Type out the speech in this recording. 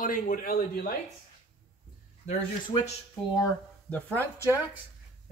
Awning with LED lights. There's your switch for the front jacks.